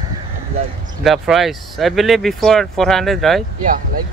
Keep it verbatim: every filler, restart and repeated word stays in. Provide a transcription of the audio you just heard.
The price. I believe before four hundred, right? Yeah, like.